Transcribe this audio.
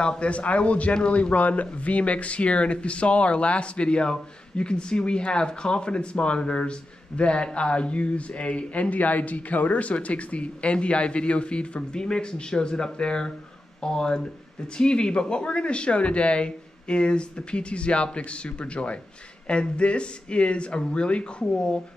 About this, I will generally run vMix here, and if you saw our last video, you can see we have confidence monitors that use a NDI decoder, so it takes the NDI video feed from vMix and shows it up there on the TV. But what we're going to show today is the PTZOptics SuperJoy. And this is a really cool